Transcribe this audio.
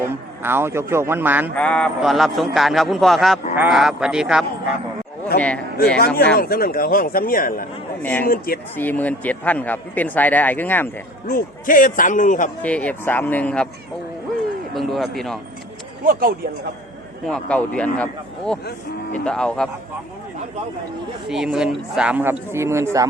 ผมเอาโชคโชคมันมัน ครับ ตอนรับสงกรารครับคุณพ่อครับ ครับ สวัสดีครับ ครับผม โอ้แม่แม่ ว่าเมีย งาม ห้องซ้ำนั่นกับห้องซ้ำเมียนั่นล่ะ แม่ 47,000 47,000ครับมันเป็นสายใดไอ้คืองามแท้ ลูก KF31 ครับ KF31ครับโอ้ยเบิ่งดูครับพี่น้อง งัว9 เดือนครับ หัว9 เดือนครับ โอ้เป็นตะเอาครับ43,000ครับ43,000